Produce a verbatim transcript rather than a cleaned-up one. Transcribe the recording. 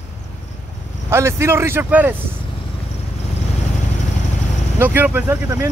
Al estilo Richard Pérez. No quiero pensar que también.